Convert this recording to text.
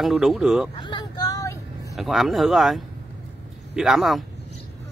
Ăn đu đủ được. Ẩm ăn coi. Con ẩm thử coi. Biết ẩm không?